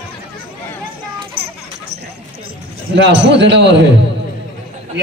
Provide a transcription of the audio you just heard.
એટલે આ શું જનાવર છે?